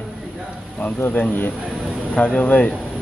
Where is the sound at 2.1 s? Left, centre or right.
Left.